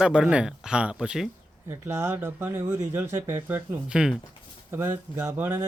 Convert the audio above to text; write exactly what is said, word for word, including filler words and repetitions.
બરાબર ને? હા, પછી? એટલે આ ડબ્બાનું એવું રિઝલ્ટ છે પેટવેટનું. હમ તમે ગાભણ અને.